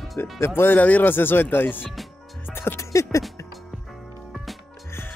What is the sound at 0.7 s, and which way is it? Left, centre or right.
Speech, left.